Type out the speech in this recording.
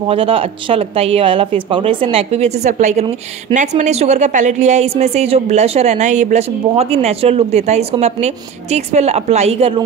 बहुत ज़्यादा अच्छा लगता है ये वाला फेस पाउडर। इसे नेक पे भी अच्छे से अप्लाई करूँगी। नेक्स्ट मैंने शुगर का पैलेट लिया है, इसमें से जो ब्लशर है ना, ये ब्लश बहुत ही नेचुरल लुक देता है। इसको मैं अपने चीक्स पे अप्लाई कर लूँगी।